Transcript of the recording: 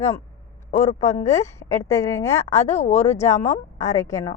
ஒரு பங்கு எடுத்துக்கிறீங்க. அது ஒரு ஜாமம் அரைக்கணும்.